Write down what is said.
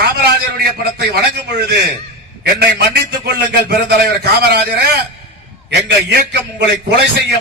காமராஜருடைய படத்தை வணங்கும் பொழுது என்னை மன்னித்துக் கொள்ளுங்கள் பெருந்தலைவர் காமராஜரே, எங்க இயக்கம் உங்களை கொலை செய்ய.